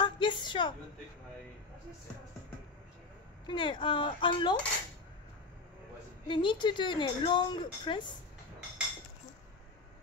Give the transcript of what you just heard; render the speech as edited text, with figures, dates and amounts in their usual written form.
Yes, sure. You wanna take my What is ね、unlock. They need to do ね、long press.